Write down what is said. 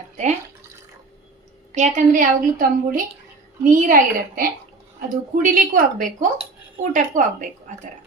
ಮತ್ತೆ ಯಾಕಂದರೆ ಯಾವಾಗಲೂ ತಂಬುಳಿ ನೀರಾಗಿರುತ್ತೆ, ಅದು ಕುಡಿಲಿಕ್ಕೂ ಆಗಬೇಕು, ಊಟಕ್ಕೂ ಆಗಬೇಕು, ಆ ಥರ.